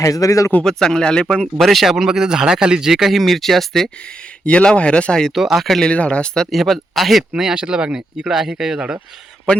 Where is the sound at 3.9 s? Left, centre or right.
Centre.